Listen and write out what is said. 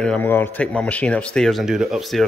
And I'm going to take my machine upstairs and do the upstairs.